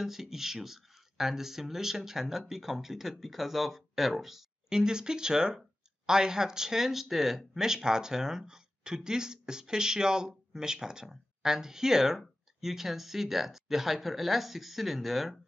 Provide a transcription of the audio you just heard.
Issues and the simulation cannot be completed because of errors. In this picture, I have changed the mesh pattern to this special mesh pattern. And here you can see that the hyperelastic cylinder